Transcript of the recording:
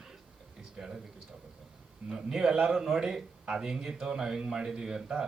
ಇಷ್ಟು ಹೇಳೋದಕ್ಕೆ ಇಷ್ಟಪಡ್ತೇನೆ. ನೀವೆಲ್ಲರೂ ನೋಡಿ ಅದು ಹೆಂಗಿತ್ತು, ನಾವು ಹೆಂಗೆ ಮಾಡಿದ್ದೀವಿ ಅಂತ.